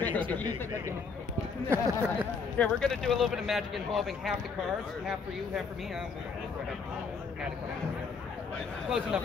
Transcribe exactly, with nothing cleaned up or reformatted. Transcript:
You think I can- Here, we're gonna do a little bit of magic involving half the cards, half for you, half for me. Um, we'll go ahead and add a couple more here. Close enough.